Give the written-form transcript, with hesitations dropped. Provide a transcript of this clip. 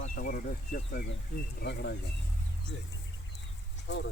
वातावरण चेचायचा, रगडायचा.